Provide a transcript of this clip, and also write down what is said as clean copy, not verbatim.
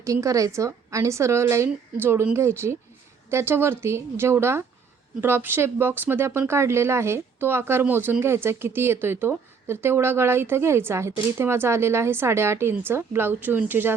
Marking करायचं आणि सरळ लाईन जोडून घ्यायची. त्याच्यावरती जेवढा ड्रॉप शेप बॉक्समध्ये आपण काढलेला आहे तो आकार मोजून घ्यायचा, किती येतोय तो, तर तेवढा गळा इथं घ्यायचा आहे. तर इथे माझा आलेला आहे 8.5 इंच. ब्लाऊजची उंची जास्त.